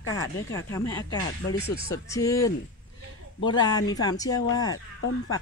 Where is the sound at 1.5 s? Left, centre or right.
Left.